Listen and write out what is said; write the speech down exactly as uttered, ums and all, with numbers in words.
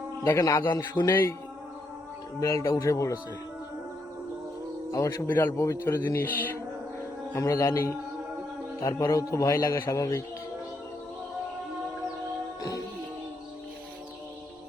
দেখেন, আজান শুনেই বিড়ালটা উঠে পড়েছে। অবশ্য বিড়াল পবিত্র জিনিস আমরা জানি, তারপরেও তো ভয় লাগা স্বাভাবিক।